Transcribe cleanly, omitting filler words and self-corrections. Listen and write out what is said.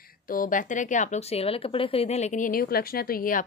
तो बेहतर है कि आप लोग सेल वाले कपड़े ख़रीदें, लेकिन ये न्यू कलेक्शन है तो ये आप।